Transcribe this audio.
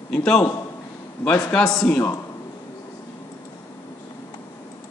Então, vai ficar assim, ó.